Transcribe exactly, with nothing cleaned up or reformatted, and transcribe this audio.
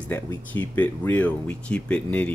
That we keep it real, we keep it nitty.